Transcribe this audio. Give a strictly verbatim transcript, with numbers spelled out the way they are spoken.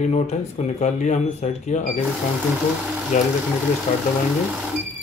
Note है, इसको निकाल लिया हमने, साइड किया। आगे की काउंटिंग को जारी रखने के लिए स्टार्ट दबाएंगे।